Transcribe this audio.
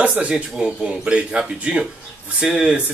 Antes da gente ir para um break rapidinho, você